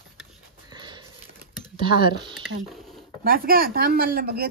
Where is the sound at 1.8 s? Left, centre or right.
Centre.